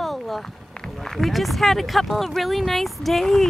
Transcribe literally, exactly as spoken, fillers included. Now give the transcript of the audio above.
We just had a couple of really nice days.